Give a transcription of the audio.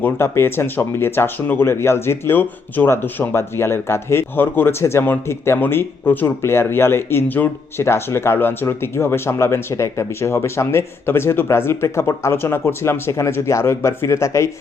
গোলটা পেয়েছেন। সব মিলিয়ে 4-0 গোলে রিয়াল জিতলেও জোড়া দুঃসংবাদ রিয়ালের কাঁধে ভর করেছে যেমন ঠিক তেমনই প্রচুর প্লেয়ার রিয়ালে ইনজুর্ড। সেটা আসলে কার্লো আনচেলত্তি কিভাবে সামলাবেন সেটা একটা বিষয় হবে সামনে। তবে যেহেতু ব্রাজিল প্রেক্ষাপট আলোচনা করছিলাম, সেখানে যদি আরও একবার ফিরে তাকাই,